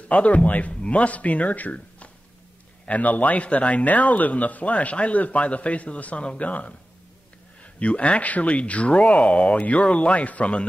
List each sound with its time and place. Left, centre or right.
0.1 s speech: left